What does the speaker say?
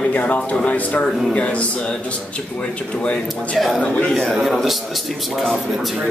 We got off to a nice start, and you guys just chipped away, chipped away, and once you got the lead. Yeah, you know, this team's a confident team.